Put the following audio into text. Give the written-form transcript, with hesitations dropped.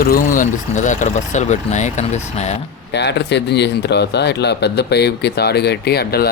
Room కనిపిస్తుంది కదా, అక్కడ బస్తాలు పెట్టినాయి కనిపిస్తున్నాయా? ట్రాక్టర్ సేద్యం చేసిన తర్వాత ఇట్లా పెద్ద పైపుకి తాడు కట్టి అడ్డలా.